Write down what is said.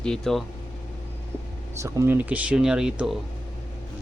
Dito sa communication niya rito, oh.